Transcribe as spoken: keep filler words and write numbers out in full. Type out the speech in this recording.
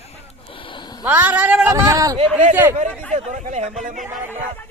মার, আরে বেটা মার। তোরা খালি হ্যাম্বল হ্যাম্বল মার।